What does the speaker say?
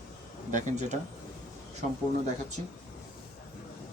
দেখেন যেটা সম্পূর্ণ দেখাচ্ছি।